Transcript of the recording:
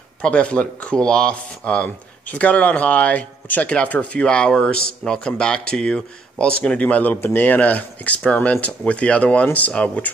Probably have to let it cool off. So I've got it on high. We'll check it after a few hours and I'll come back to you. I'm also going to do my little banana experiment with the other ones, which